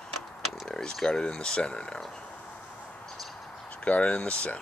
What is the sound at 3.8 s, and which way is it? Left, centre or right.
Speech, centre.